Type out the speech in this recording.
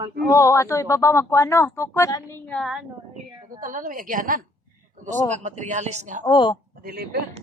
Oh, ato ibabaw magkuano, tukod. Kani nga ano area. Total na may agyanan. Kung gusto kag materialis nga Oh. ma-deliver.